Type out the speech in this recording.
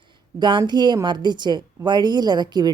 ഗാന്ധിയെ മർദ്ദിച്ച് വഴിയിലിറക്കി.